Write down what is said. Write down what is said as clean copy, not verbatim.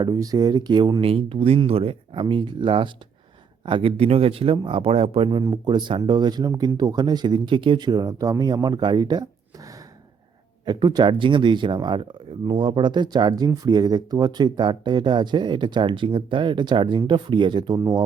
সার্ভিসের কেউ নেই দুদিন ধরে। আমি লাস্ট আগের দিনও গেছিলাম, আবার অ্যাপয়েন্টমেন্ট বুক করে সানডেও গেছিলাম, কিন্তু ওখানে সেদিনকে কেউ ছিল না। তো আমি আমার গাড়িটা একটু চার্জিংয়ে দিয়েছিলাম, আর নোয়াপাড়াতে চার্জিং ফ্রি আছে। দেখতে পাচ্ছ এই তারটা যেটা আছে, এটা চার্জিংয়ের তার, এটা চার্জিংটা ফ্রি আছে। তো।